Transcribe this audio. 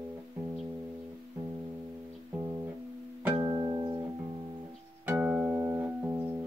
(no speech)